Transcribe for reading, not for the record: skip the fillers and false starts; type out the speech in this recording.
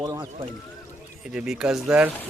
এই যে বিকাশদার।